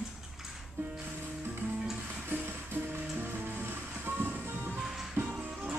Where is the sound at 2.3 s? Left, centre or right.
Right.